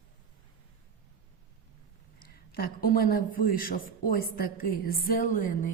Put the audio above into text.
Так, у мене вийшов ось такий зелений.